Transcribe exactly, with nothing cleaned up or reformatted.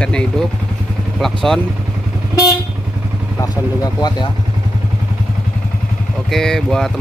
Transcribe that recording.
Hidup, klakson, klakson juga kuat ya. Oke, buat